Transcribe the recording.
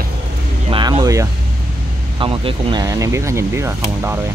Mã 10 không, cái khung này anh em biết là nhìn biết rồi, không cần đo đâu em.